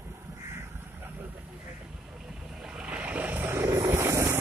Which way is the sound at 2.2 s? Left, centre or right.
Centre.